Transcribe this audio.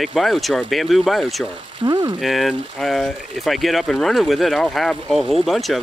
Make biochar, bamboo biochar. And if I get up and running with it, I'll have a whole bunch of